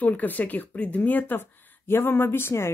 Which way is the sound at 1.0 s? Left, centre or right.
Left.